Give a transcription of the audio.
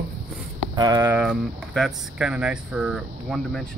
That's kind of nice for one-dimensional.